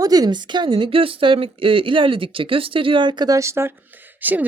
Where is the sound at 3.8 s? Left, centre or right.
Right.